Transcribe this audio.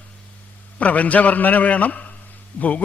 പ്രപഞ്ചവർണ്ണന വേണം,